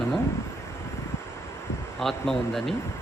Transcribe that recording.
మనము ఆత్మ ఉందని.